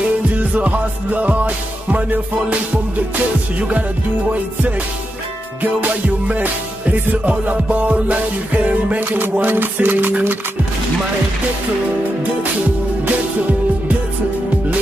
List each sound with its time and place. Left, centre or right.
0.4 s music: right
5.6 s music: right